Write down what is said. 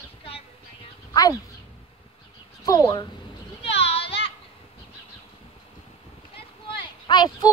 Subscribers right now. I have 4. No, that's what? I have 4.